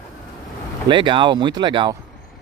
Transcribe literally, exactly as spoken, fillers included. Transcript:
Legal, muito legal.